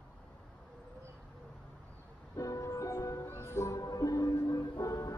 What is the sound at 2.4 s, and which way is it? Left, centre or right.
Music, left.